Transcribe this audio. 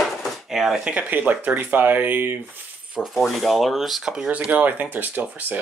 And I think I paid like $35 for $40 a couple years ago. I think they're still for sale.